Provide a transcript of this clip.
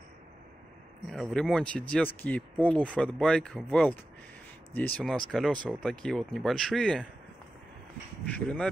В ремонте детский полуфэтбайк Weld. Здесь у нас колеса вот такие вот небольшие. Ширина